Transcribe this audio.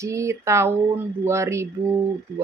di tahun 2022.